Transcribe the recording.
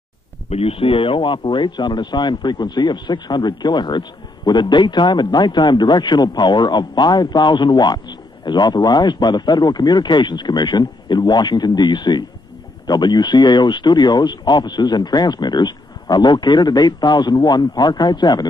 WCAO operates on an assigned frequency of 600 kilohertz with a daytime and nighttime directional power of 5,000 watts, as authorized by the Federal Communications Commission in Washington, D.C. WCAO studios, offices, and transmitters are located at 8001 Park Heights Avenue.